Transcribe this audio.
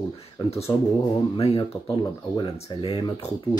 انتصابه، وهو ما يتطلب أولا سلامة خطوط.